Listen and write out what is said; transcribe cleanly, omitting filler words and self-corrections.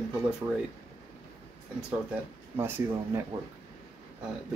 Proliferate and start that mycelial network. But